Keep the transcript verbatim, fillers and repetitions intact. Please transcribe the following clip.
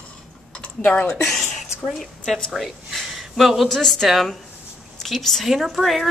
Darling, that's great. That's great. Well, we'll just um, keep saying our prayers.